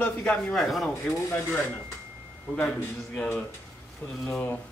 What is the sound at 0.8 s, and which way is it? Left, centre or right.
Speech, centre.